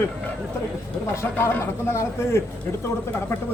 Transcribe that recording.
ഒരു വർഷക്കാലം നടക്കുന്ന കാലത്ത് എടുത്തു കൊടുത്ത് കടപ്പെട്ടു.